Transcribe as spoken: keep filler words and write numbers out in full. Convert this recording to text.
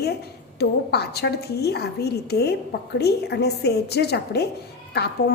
તો પાછળથી આવી રીતે પકડી અને સહેજ જ આપણે કાપો.